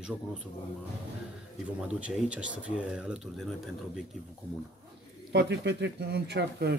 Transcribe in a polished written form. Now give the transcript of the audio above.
Jocul nostru îi vom aduce aici și să fie alături de noi pentru obiectivul comun. Patrick Petrec încearcă.